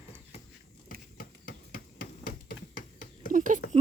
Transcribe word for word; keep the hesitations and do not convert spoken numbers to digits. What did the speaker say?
มันก็